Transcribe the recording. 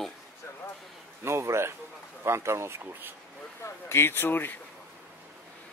Nu vrea pantalon scurt. Chițuri.